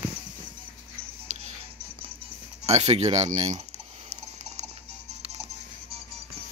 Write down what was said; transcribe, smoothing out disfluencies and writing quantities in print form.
I figured out a name.